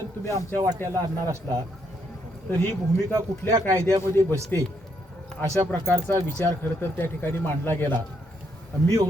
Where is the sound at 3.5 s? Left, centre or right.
Right.